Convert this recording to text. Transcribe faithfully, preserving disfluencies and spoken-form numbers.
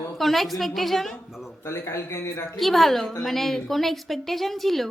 কোনো এক্সপেকটেশন? তাহলে কালকে এনে রাখলি। কি ভালো, মানে কোনো এক্সপেকটেশন ছিল?